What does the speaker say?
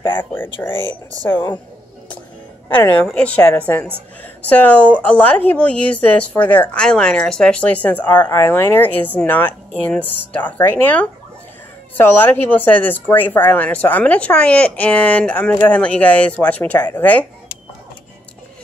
Backwards, right? So, I don't know. It's ShadowSense. So, a lot of people use this for their eyeliner, especially since our eyeliner is not in stock right now. So, a lot of people said it's great for eyeliner. So, I'm going to try it, and I'm going to go ahead and let you guys watch me try it, okay?